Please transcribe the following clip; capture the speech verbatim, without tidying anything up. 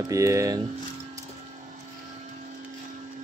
边。